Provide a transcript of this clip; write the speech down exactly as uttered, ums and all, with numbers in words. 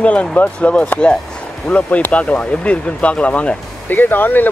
And birds லவர்ஸில் உள்ளே போய் பார்க்கலாம், எப்படி இருக்குன்னு பார்க்கலாம் வாங்க. டிக்கெட் ஆன்லைனில்.